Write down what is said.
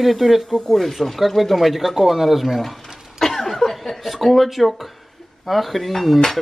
Или турецкую курицу. Как вы думаете, какого она размера? С кулачок. Охренеть.